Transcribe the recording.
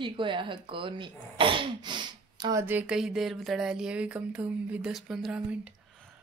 ठीक होया है कोनी। आज कई देर बतला लिए भी, कम से कम भी 10-15 मिनट।